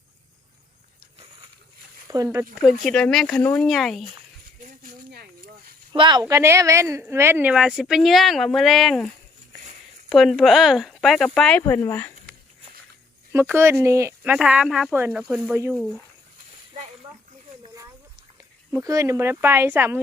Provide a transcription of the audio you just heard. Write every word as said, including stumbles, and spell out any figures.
เพิ่นเพิ่นคิดว่าแม่งขนุนใหญ่ ขนุนใหญ่บ่ ว้าวกันเด้เว้นเว้นนี่ว่าสิไปเยื่องว่ามื้อแรง เพิ่นเออไปกับไปเพิ่นว่า เมื่อคืนนี้มาถามหาเพิ่นว่าเพิ่นบ่อยู่ ได้บ่ไม่เคยได้ไลฟ์ เมื่อคืนนี่บ่ได้ไปสาม